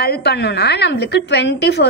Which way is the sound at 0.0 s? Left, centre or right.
Left.